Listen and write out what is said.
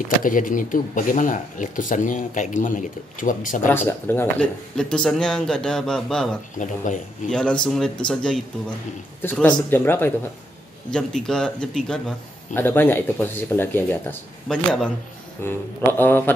Ketika kejadian itu bagaimana letusannya, kayak gimana gitu? Coba bisa keras nggak? Terdengar nggak? Letusannya nggak ada apa-apa, Bang. Nggak ada apa ya? Ya langsung letus aja gitu, Bang. Itu sekitar jam berapa itu, Pak? Jam 3, Bang. Ada banyak itu posisi pendaki yang di atas? Banyak, Bang.